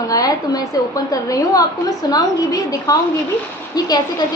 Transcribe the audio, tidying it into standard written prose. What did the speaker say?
मंगाया है, तो मैं इसे ओपन कर रही हूँ, आपको मैं सुनाऊंगी भी, दिखाऊंगी भी ये कैसे करके।